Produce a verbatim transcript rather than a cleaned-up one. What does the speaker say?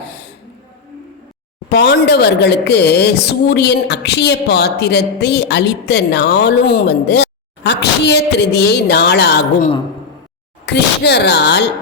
பாண்டவர்களுக்கு சூரியன் அக்ஷய பாத்திரத்தை அளித்த நாளும் வந்து அக்ஷய திருதியை நாளாகும். கிருஷ்ணரால்.